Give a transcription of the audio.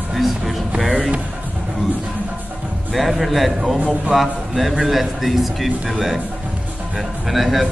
This situation very good. Never let omoplata, never let they escape the leg. When I have